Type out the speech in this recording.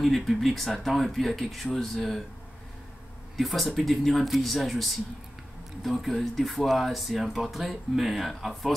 Le public s'attend et puis il y a quelque chose. Des fois, ça peut devenir un paysage aussi. Donc, des fois, c'est un portrait, mais à force.